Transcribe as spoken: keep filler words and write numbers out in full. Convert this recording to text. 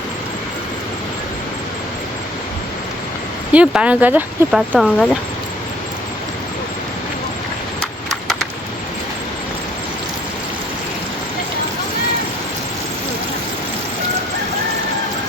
Yuk, bareng aja, yuk, batang aja.